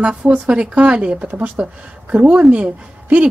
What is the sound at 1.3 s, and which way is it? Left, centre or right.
Speech, right.